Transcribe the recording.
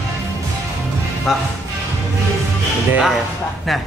Udah. Nah,